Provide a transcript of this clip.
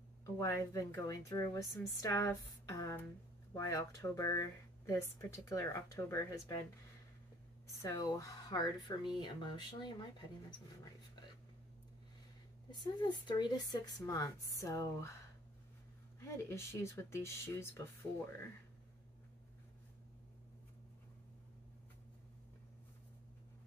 What I've been going through with some stuff, why October, this particular October has been so hard for me emotionally. Am I putting this on the right foot? This is 3 to 6 months, so I had issues with these shoes before.